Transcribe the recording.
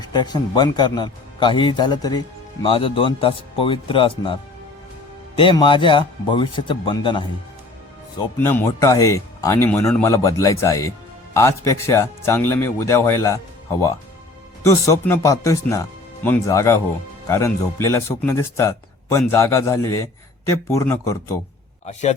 Distraction बंद करणार. काहीही झालं तरी माझं 2 तास पवित्र असणार. ते माझ्या भविष्याचं बंधन आहे. स्वप्न मोठं आहे आणि म्हणून मला बदलायचं आहे. आजपेक्षा चांगलं मी उद्या व्हायला हवा. तू स्वप्न पाहतोयस ना, मग जागा हो. कारण झोपलेल्या स्वप्न दिसतात, पण जागा झालेले ते पूर्ण करतो. अशा.